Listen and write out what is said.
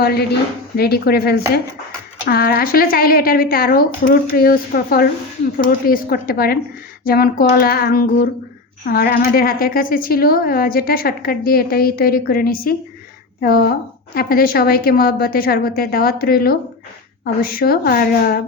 Already ready করে ফেলছে। আর আসলে চাইলে এটার ভিতরে আরও ফ্রুট ইউজ করতে পারেন, যেমন কলা, আঙ্গুর। আর আমাদের হাতের কাছে ছিল যেটা শর্টকাট দিয়ে এটাই তৈরি করে নিছি। তো আপনাদের সবাইকে মহব্বতে শরবতের দাওয়াত রইল অবশ্য। আর।